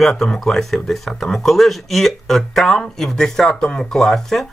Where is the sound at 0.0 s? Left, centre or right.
Centre.